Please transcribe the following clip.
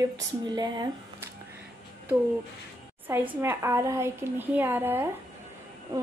Gifts मिले हैं। तो साइज़ में आ रहा है कि नहीं आ रहा है।